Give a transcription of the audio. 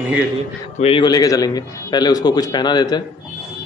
के लिए, तो बेबी को लेके चलेंगे। पहले उसको कुछ पहना देते हैं।